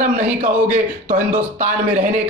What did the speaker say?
नहीं कहोगे तो हिंदुस्तान में रहने।